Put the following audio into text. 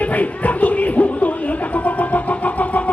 ไปจับตัวนี้หัวตัวเหลือง